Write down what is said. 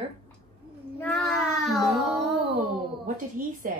No. No. What did he say?